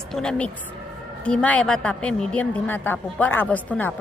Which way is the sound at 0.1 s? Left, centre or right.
Centre.